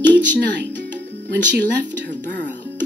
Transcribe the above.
Each night, when she left her burrow,